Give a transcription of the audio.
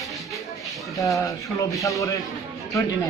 এটা 16 বিশালগড়ের 29।